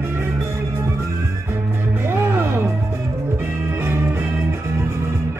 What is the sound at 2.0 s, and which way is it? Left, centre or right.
Music, right.